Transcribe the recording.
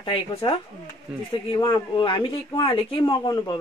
हटाएको छ। जस्तो कि उहाँहरूले केही मगाउनु भयो।